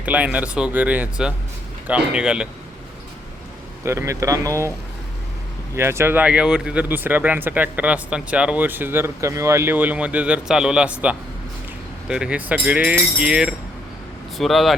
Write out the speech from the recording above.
Liners वगैरे ह्याचं काम निघालं. तर मित्रांनो, याच्या जाग्यावरती जर दुसऱ्या ब्रँडचा ट्रॅक्टर असता, 4 वर्ष जर कमी ऑइल लेवलमध्ये जर चालवला असता, तर हे सगळे गिअर चुरा झाले.